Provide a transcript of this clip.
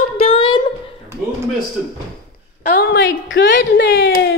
Done? You're moon misting. Oh my goodness.